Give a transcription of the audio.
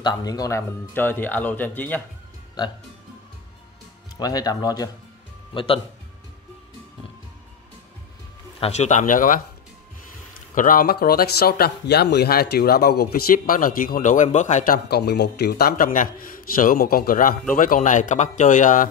Tầm những con này mình chơi thì alo cho em Chiến nhé. Đây. Mới thấy trầm lo chưa? Mới tinh. Hàng siêu tầm nha các bác. Crown Macrotech 600 giá 12 triệu đã bao gồm phí ship. Bác nào chỉ không đủ em bớt 200 còn 11 triệu 800 ngàn. Sở hữu một con Crown. Đối với con này các bác chơi.